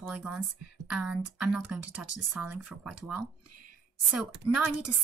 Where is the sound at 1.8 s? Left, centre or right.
Right.